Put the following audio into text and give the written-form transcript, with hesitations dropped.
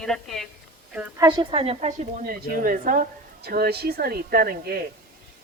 이렇게 그 84년, 85년에 지으면서 저 시설이 있다는 게.